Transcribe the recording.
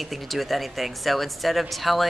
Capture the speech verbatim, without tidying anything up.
Anything to do with anything. So instead of telling